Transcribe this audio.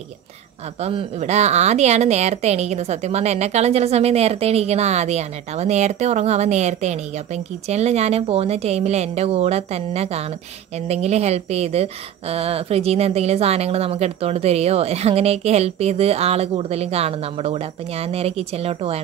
അപ്പം ഇവിടെ ആദ്യമാണ് നേരത്തെ എണീക്കുന്നത്. സത്യം പറഞ്ഞാൽ എന്നെക്കാളും ചില സമയം നേരത്തെ എണീക്കണ ആദ്യമാണ് കേട്ടോ. അവൻ നേരത്തെ ഉറങ്ങും, അവൻ നേരത്തെ എണീക്കും. അപ്പം കിച്ചണിൽ ഞാൻ പോകുന്ന ടൈമിൽ എന്റെ കൂടെ തന്നെ കാണും. എന്തെങ്കിലും ഹെൽപ്പ് ചെയ്ത് ഫ്രിഡ്ജിൽ നിന്ന് എന്തെങ്കിലും സാധനങ്ങൾ നമുക്ക് എടുത്തുകൊണ്ട് തരികയോ അങ്ങനെയൊക്കെ ഹെൽപ്പ് ചെയ്ത് ആൾ കൂടുതലും കാണും നമ്മുടെ കൂടെ. അപ്പം ഞാൻ നേരെ കിച്ചണിലോട്ട് പോയാണ്.